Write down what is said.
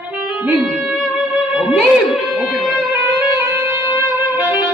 Leave. Leave. Okay madam.